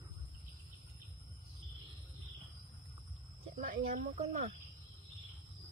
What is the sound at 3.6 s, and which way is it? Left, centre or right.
Speech, right.